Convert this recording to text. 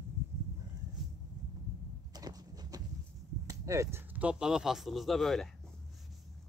Evet, toplama faslımız da böyle.